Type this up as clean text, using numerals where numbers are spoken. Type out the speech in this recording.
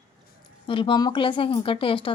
ఉల్లిపాయ ముక్కలు వేసాక ఇంకా టేస్ట్.